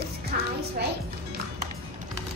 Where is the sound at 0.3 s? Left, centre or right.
Right.